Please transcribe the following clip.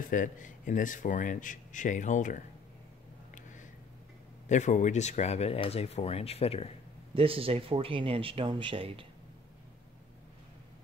Fit in this 4-inch shade holder. Therefore, we describe it as a 4-inch fitter. This is a 14-inch dome shade.